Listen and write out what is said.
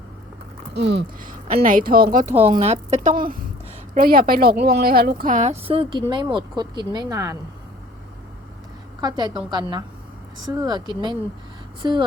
อันไหนทองก็ทองนะไม่ต้อง เราอย่าไปหลอกลวงเลยค่ะลูกค้า ซื่อกินไม่หมดคดกินไม่นาน เข้าใจตรงกันนะ เสื้อกินไม่ เสื้อ